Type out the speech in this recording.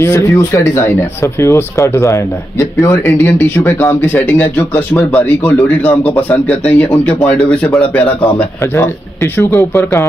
Suffuse का design है, suffuse का डिजाइन है। ये pure Indian tissue पे काम की सेटिंग है। जो कस्टमर बारीक और लोडेड काम को पसंद करते हैं, ये उनके point of view से बड़ा प्यारा काम है। अच्छा, टिश्यू के ऊपर काम।